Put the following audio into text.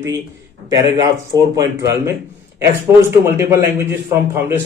Paragraph 4.12 में। Expose to multiple languages from foundation.